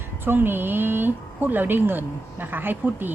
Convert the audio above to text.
ช่วงนี้พูดแล้วได้เงินนะคะ ให้พูดดี